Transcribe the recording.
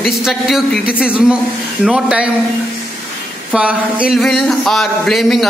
Destructive criticism, no time for ill will or blaming.